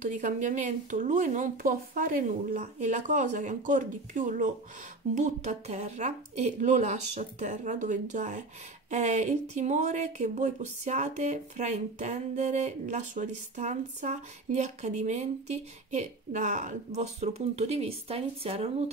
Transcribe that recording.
Di cambiamento, lui non può fare nulla e la cosa che ancora di più lo butta a terra e lo lascia a terra dove già è, è il timore che voi possiate fraintendere la sua distanza, gli accadimenti e dal vostro punto di vista iniziare a